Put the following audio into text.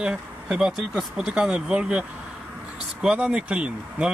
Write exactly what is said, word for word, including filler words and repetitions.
Chyba tylko spotykane w Volvie składany klin. Nowy.